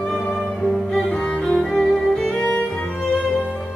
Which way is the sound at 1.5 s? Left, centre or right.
Centre.